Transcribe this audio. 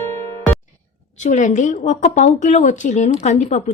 చూడండి, ఒక్క పావు కిలో వచ్చి నేను కందిపప్పు.